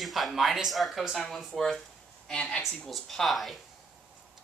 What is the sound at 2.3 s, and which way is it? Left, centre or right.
Speech, centre.